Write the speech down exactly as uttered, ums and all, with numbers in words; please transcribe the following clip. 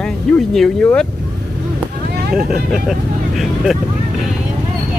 Vui nhiều vui ít.